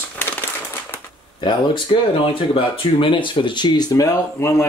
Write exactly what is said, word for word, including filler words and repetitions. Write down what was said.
That looks good. It only took about two minutes for the cheese to melt. One last